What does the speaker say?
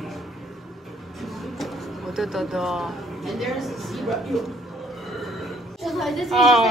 Вот это да.